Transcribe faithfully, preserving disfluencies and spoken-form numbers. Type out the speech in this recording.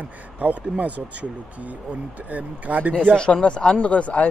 Braucht immer Soziologie. Und ähm, gerade wir. Nee, es ist schon was anderes als